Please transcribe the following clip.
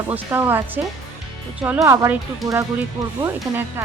ব্যবস্থাও আছে। তো চলো আবার একটু ঘোরাঘুরি করব। এখানে একটা।